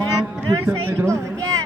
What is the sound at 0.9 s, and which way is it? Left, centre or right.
Speech, right.